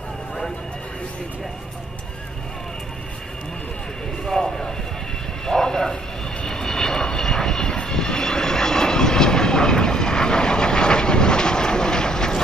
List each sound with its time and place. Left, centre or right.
4.3 s vehicle: centre